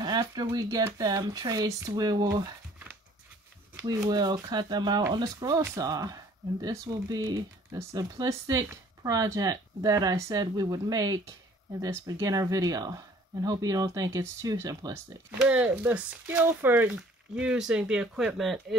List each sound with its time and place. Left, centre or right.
0.0 s speech: centre
3.8 s speech: centre